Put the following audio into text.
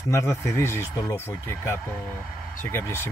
Την Άρτα θερίζει στο λόφο και κάτω σε κάποια σημεία.